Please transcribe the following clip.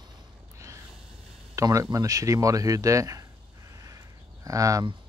Dominic Minischetti might have heard that.